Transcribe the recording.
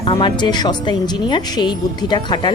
আমার যে সস্তা ইঞ্জিনিয়ার সেই বুদ্ধিটা খাটাল।